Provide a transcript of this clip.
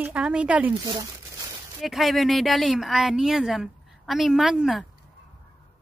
আমি ডালিম চোরা, কে খাইবেন এই ডালিম? আয়া নিয়ে যান, আমি মাগনা।